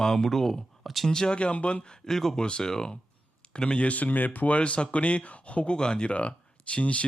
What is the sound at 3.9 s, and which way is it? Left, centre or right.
Speech, left.